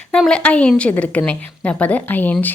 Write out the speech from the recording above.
നമ്മൾ അയൺ ചെയ്തെടുക്കുന്നത്. അപ്പോൾ അത് അയൺ.